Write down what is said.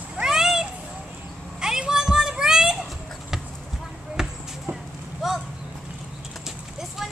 Brain? Anyone want a brain? Well, this one.